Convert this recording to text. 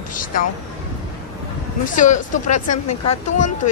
Посчитал. Ну, все стопроцентный коттон, то